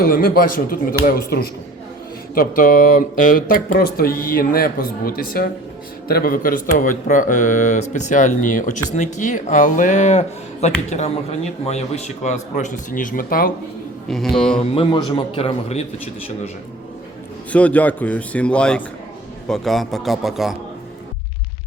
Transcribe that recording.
Ми бачимо тут металеву стружку. Тобто так просто її не позбутися. Треба використовувати спеціальні очисники, але так як керамограніт має вищий клас прочності, ніж метал, то ми можемо керамограніт точити ще ножем. Все, дякую, всім лайк. Пока, пока, пока.